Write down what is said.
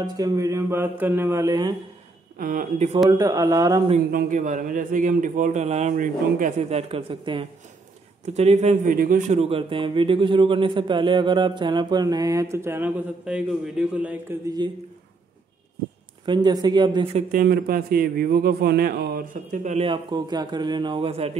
आज के हम वीडियो में बात करने वाले हैं default alarm ringtone के बारे में, जैसे कि हम default alarm ringtone कैसे सेट कर सकते हैं। तो चलिए फ्रेंड्स वीडियो को शुरू करते हैं। वीडियो को शुरू करने से पहले अगर आप चैनल पर नए हैं तो चैनल को सब्सक्राइब और वीडियो को लाइक कर दीजिए। फ्रेंड्स जैसे कि आप देख सकते हैं मेरे पास ये वीवो का फ़ोन है और सबसे पहले आपको क्या कर लेना होगा, सेटिंग।